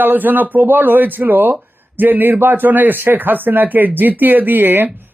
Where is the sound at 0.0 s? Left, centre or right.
Right.